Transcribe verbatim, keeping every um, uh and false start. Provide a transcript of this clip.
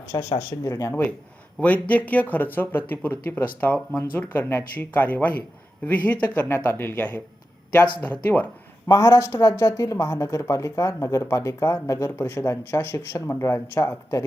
च्या शासन निर्णयान्वये वैद्यकीय खर्च प्रतिपूर्ती प्रस्ताव मंजूर करण्याची कार्यवाही विहित करण्यात आलेली आहे. त्याच धर्तीवर महाराष्ट्र राज्यातील महानगरपालिका, नगरपालिका, नगर परिषदांच्या शिक्षण मंडळांच्या अखत्यारीत.